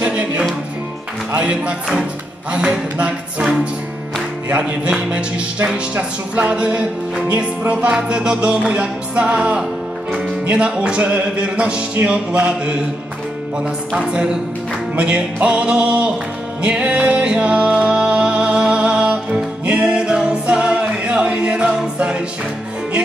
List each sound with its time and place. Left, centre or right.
0.0 s music: right
1.3 s speech: right
4.5 s speech: right
5.9 s speech: right
13.9 s a woman's voice: centre
16.6 s music: right